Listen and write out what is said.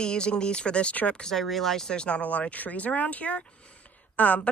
Using these for this trip because I realized there's not a lot of trees around here. But